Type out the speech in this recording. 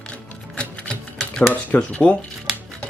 결합시켜주고.